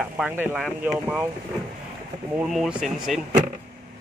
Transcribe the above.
បាំងទេឡានយកមកមូលមូលស៊ីនស៊ីន។